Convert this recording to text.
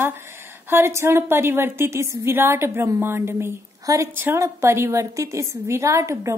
हर क्षण परिवर्तित इस विराट ब्रह्मांड में, हर क्षण परिवर्तित इस विराट।